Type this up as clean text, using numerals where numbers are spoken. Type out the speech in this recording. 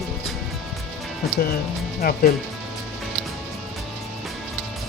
আচ্ছা, আপেল।